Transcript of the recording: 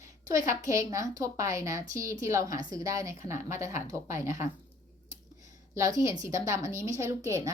ถ้วยคัพเค้กนะทั่วไปนะที่เราหาซื้อได้ในขนาดมาตรฐานทั่วไปนะคะ แล้วที่เห็นสีดำๆอันนี้ไม่ใช่ลูกเกดนะ